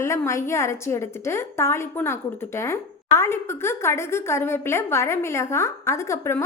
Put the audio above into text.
நல்லா மைய அரைச்சி எடுத்துட்டு தாளிப்பும் நான் கொடுத்துட்டேன். தாளிப்புக்கு கடுகு, கருவேப்பிலை, வரமிளகாய், அதுக்கப்புறமா